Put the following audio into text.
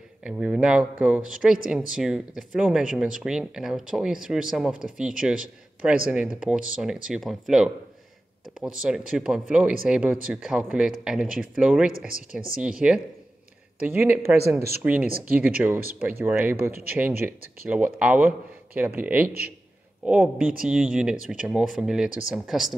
And we will now go straight into the flow measurement screen, and I will talk you through some of the features present in the Portasonic 2.Flow. The Portasonic 2.Flow is able to calculate energy flow rate, as you can see here. The unit present on the screen is gigajoules, but you are able to change it to kilowatt hour, kWh, or BTU units, which are more familiar to some customers.